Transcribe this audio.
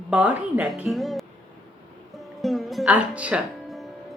বাড়ি নাকি? আচ্ছা।